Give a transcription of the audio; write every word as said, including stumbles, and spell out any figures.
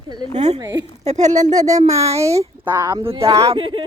เล่นด้วยไหม ให้เพชรเล่นด้วยได้ไหม ตามดูตาม